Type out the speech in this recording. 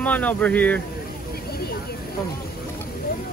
Come on over here. Come.